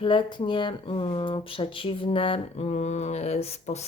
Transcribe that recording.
Kompletnie przeciwne sposoby.